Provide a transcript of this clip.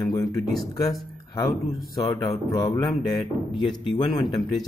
I'm going to discuss how to sort out problem that DHT11 temperature